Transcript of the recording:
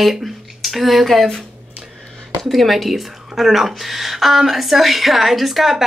I feel like I have something in my teeth. I don't know. So yeah, I just got back.